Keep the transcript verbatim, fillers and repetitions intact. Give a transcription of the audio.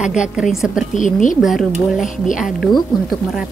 Agak kering seperti ini baru boleh diaduk untuk meratakan.